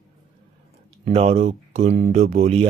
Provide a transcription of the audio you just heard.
নরককুণ্ড বলিয়া।